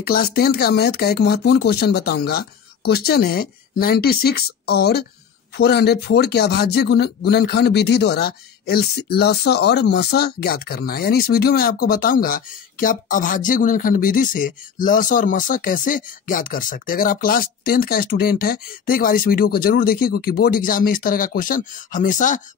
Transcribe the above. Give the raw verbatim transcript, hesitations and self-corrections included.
Class tenth का math का एक महत्वपूर्ण क्वेश्चन बताऊंगा। क्वेश्चन है छियानवे और चार सौ चार के अभाज्य गुण गुणनखंड विधि द्वारा एल लस और मस ज्ञात करना है। यानी इस वीडियो में आपको बताऊंगा कि आप अभाज्य गुणनखंड विधि से लस और मस कैसे ज्ञात कर सकते हैं। अगर आप क्लास टेंथ का स्टूडेंट है तो एक बार इस वीडियो को जरूर देखिए, क्योंकि बोर्ड एग्जाम में इस तरह का क्वेश्चन हमेशा।